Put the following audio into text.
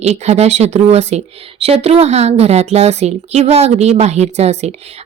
एखादा शत्रू असेल, शत्रू हा घरातला असेल किंवा अगदी बाहेरचा असेल.